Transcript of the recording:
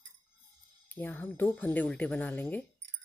यहाँ हम 2 फंदे उल्टे बना लेंगे।